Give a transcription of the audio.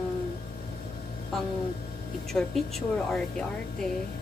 Pang picture-picture, arte-arte.